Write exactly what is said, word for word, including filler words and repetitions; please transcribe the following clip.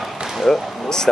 Oh,